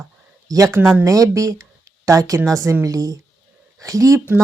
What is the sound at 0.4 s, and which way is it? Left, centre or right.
A woman's voice, right.